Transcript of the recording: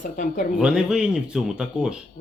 Там кормили. Вони винні в цьому також.